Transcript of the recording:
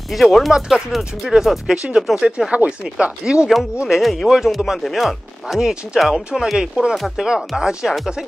이제 월마트 같은 데도 준비를 해서 백신 접종 세팅을 하고 있으니까 미국, 영국은 내년 2월 정도만 되면 많이 진짜 엄청나게 코로나 사태가 나아지지 않을까.